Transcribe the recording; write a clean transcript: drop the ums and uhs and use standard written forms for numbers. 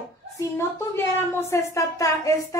Si no tuviéramos esta